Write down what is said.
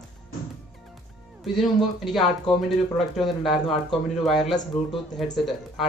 അപ്പോൾ ഇതിനു മുമ്പ് എനിക്ക് ആർട്ട്കോമിന്റെ ഒരു പ്രൊഡക്റ്റ് വന്നിട്ടുണ്ടായിരുന്നു. ആർട്ട്കോമിന്റെ ഒരു wireless Bluetooth headset.